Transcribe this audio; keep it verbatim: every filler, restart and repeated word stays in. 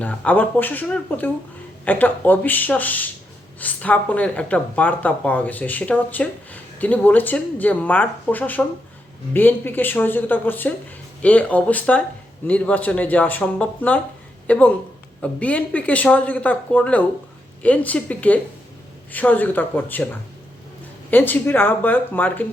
না। আবার প্রশাসনের প্রতিও একটা অবিশ্বাস স্থাপনের একটা বার্তা পাওয়া গেছে। সেটা হচ্ছে, তিনি বলেছেন যে মাঠ প্রশাসন বিএনপিকে সহযোগিতা করছে, এ অবস্থায় নির্বাচনে যাওয়া সম্ভব নয় এবং বিএনপিকে সহযোগিতা করলেও এনসিপিকে সহযোগিতা করছে না। এনসিপির আহ্বায়ক মার্কিন।